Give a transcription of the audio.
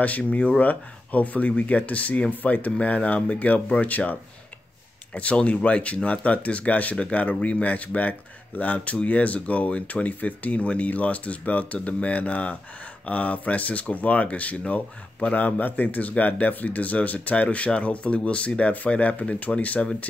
Miura. Hopefully we get to see him fight the man Miguel Berchelt. It's only right, you know. I thought this guy should have got a rematch back 2 years ago in 2015 when he lost his belt to the man Francisco Vargas, you know. But I think this guy definitely deserves a title shot. Hopefully we'll see that fight happen in 2017.